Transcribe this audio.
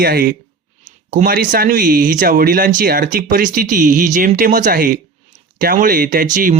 आहे. कुमारी सानवी हिच्या वडिलांची आर्थिक परिस्थिती ही जेमतेमच आहे, त्यामुळे त्याची.